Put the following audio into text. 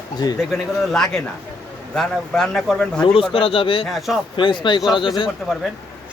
দেখবেন এগুলো লাগে না। রান্না রান্না করবেন, ভাজি করবেন। নুডলস করা যাবে, হ্যাঁ, সব ফ্রেঞ্চ ফ্রাই করা যাবে। সবকিছু করতে পারবেন।